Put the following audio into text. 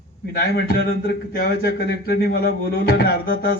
मी नाही म्हटल्यानंतर त्यावेळच्या कलेक्टरनी मला बोलवलं आणि अर्धा तास.